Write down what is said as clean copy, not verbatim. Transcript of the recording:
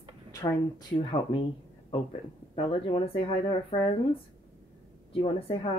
Trying to help me open. Bella, do you want to say hi to our friends? Do you want to say hi?